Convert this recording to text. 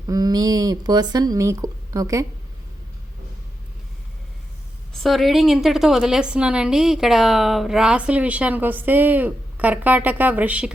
మీ person మీకు. Okay, so reading ఇంతటితో వదిలేస్తున్నానండి. ఇక్కడ రాసుల విషయానికి వస్తే కర్కాటక, వృశ్చిక.